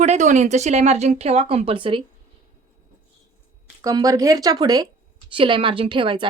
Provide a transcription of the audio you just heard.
पुढे 2 इंच शिलाई मार्जिन ठेवा कंपल्सरी. कंबर घेरच्या पुढे शिलाई मार्जिन ठेवायचं.